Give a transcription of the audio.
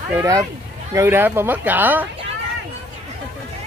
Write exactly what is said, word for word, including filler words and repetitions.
Người đẹp, người đẹp mà mắc cỡ.